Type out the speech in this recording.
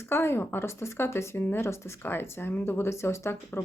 А розтискатись він не розтискається. Мені доводиться ось так робити.